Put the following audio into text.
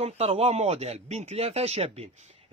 Trois modèles بين ثلاثة شابين.